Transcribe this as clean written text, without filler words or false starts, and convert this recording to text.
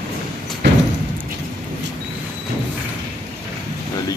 Les